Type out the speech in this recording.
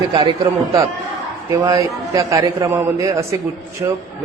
कार्यक्रम होतात तेव्हा त्या कार्यक्रमामध्ये असे गुच्छ.